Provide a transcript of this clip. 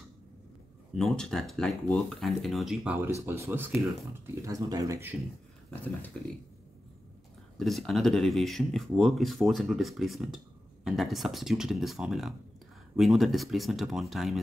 Note that like work and energy, power is also a scalar quantity. It has no direction mathematically. There is another derivation. If work is force into displacement, and that is substituted in this formula, we know that displacement upon time